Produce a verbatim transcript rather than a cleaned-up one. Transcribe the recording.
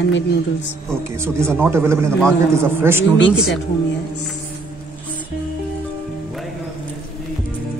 Handmade noodles. Okay, so these are not available in the market. These are fresh noodles. We make it at home, yes.